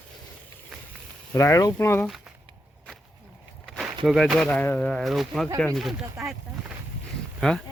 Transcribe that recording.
રાયડો ઉપણો હતો. તો ગાઈસ, જો રાયડો ઉપણો જ ક્યાં? હા.